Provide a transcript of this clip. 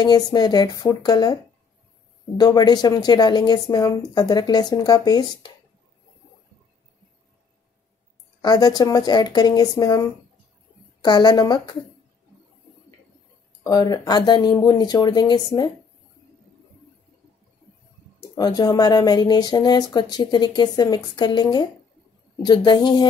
इसमें red food colour, 2 बड़े चमचे डालेंगे इसमें हम अदरक लहसुन का पेस्ट, आधा चम्मच ऐड करेंगे इसमें हम काला नमक और आधा नींबू निचोड़ देंगे इसमें। और जो हमारा मैरिनेशन है इसको अच्छी तरीके से मिक्स कर लेंगे। जो दही है।